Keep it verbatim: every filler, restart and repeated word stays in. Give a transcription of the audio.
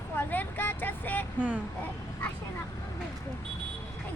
ফলের গাছ আছে। হুম। এ, আসেন আপনাদেরকে।